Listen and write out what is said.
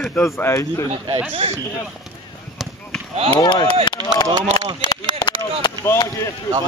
Dat is echt. Die vind ik echt super. Mooi. Bal, man. Ja.